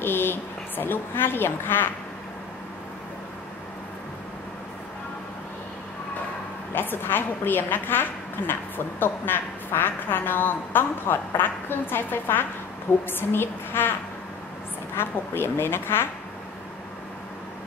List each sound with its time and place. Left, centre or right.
0.0 s a woman's voice: left
6.7 s a woman's voice: left
15.0 s a woman's voice: left